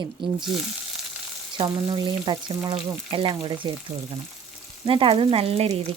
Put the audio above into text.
ഇഞ്ചിയും ചുമന്നുള്ളിയും പച്ചമുളകും എല്ലാം കൂടെ ചേർത്ത് കൊടുക്കണം. എന്നിട്ട് അത് നല്ല രീതിക്ക്.